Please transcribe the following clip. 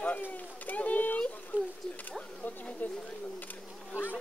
こっち見て。